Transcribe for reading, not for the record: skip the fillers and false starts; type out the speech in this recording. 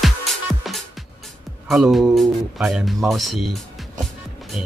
Hello, I am Mousy.